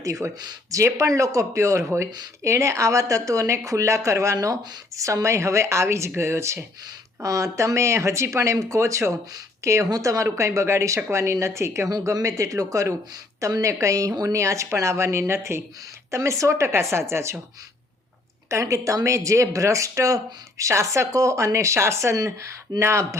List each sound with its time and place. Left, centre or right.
0.0 s speech: right
12.1 s speech: right
18.5 s speech: right
22.8 s speech: right